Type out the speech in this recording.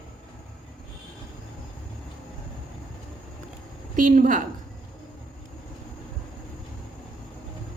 3 ভাগ।